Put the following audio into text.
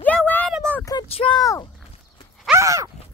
Yo, animal control! Ah!